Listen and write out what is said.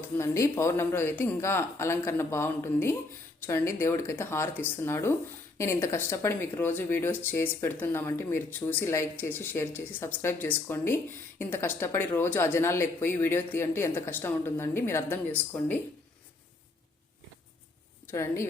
అవుతుందండి. పౌర్ణమి రోజు అయితే ఇంకా అలంకరణ బాగుంటుంది. చూడండి, దేవుడికైతే హారతి ఇస్తున్నాడు. నేను ఇంత కష్టపడి మీకు రోజు వీడియోస్ చేసి పెడుతున్నామంటే మీరు చూసి లైక్ చేసి షేర్ చేసి సబ్స్క్రైబ్ చేసుకోండి. ఇంత కష్టపడి రోజు ఆ జనాలు లేకపోయి వీడియో తీయంటే ఎంత కష్టం ఉంటుందండి, మీరు అర్థం చేసుకోండి. చూడండి.